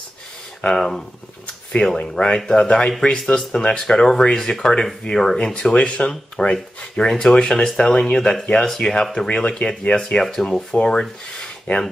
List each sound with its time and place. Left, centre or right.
0.6 s speech: centre
10.2 s speech: centre
11.7 s speech: left